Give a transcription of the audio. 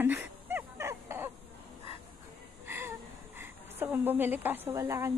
Gusto kong bumili kaso wala kami.